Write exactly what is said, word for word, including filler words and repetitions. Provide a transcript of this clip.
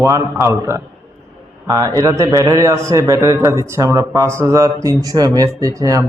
One ultra. এটাতে battery আছে, ব্যাটারিটা দিচ্ছি আমরা পাঁচ হাজার তিনশো এমএএইচ। এটি।